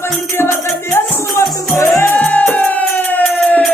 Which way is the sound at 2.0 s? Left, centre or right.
Left.